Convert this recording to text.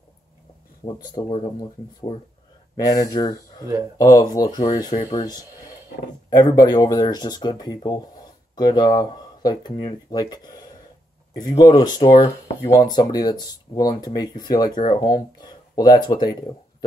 What's the word I'm looking for? Manager of Luxurious Vaporz. Everybody over there is just good people. Good, like, community. Like, if you go to a store, you want somebody that's willing to make you feel like you're at home. Well, that's what they do.